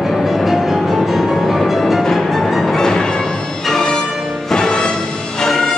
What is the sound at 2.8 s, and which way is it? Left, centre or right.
Music, centre.